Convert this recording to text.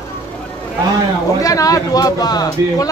Haya, Ongea na watu hapa.